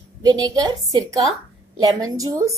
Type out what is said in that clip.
Vinegar, सिरका, lemon juice.